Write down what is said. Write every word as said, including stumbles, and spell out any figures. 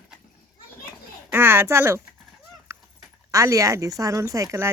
हा, चालव. आली आली सानूल सायकल आली.